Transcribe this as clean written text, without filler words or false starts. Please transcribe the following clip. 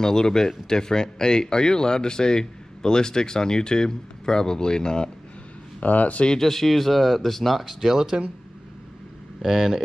A little bit different. Hey, are you allowed to say ballistics on YouTube? Probably not. So you just use this Knox gelatin, and